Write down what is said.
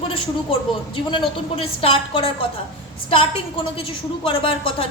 করে শুরু করব, জীবনে নতুন করে স্টার্ট করার কথা, স্টার্টিং কোনো কিছু শুরু করবার কথা।